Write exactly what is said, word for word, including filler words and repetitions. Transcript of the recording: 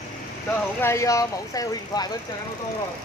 Sở hữu ngay uh, mẫu xe huyền thoại bên Trần Anh Ô tô rồi.